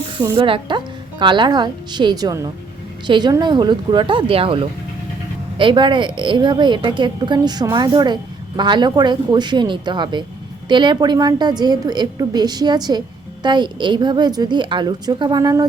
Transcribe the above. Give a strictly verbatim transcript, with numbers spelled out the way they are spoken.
সুন্দর একটা কালার হয় সেই জন্য সেই জন্যই হলুদ গুঁড়োটা দেওয়া হলো। এইবারে এইভাবে এটাকে একটুখানি সময় ধরে ভালো করে কষিয়ে নিতে হবে। তেলের পরিমাণটা যেহেতু একটু বেশি আছে, তাই এইভাবে যদি আলুর চোখা বানানো।